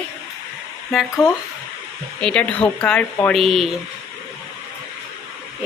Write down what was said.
দেখো, এটা ঢোকার পরে।